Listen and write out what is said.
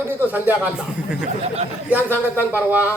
येतो संध्याकाळचा. त्यान सांगितलं परवा.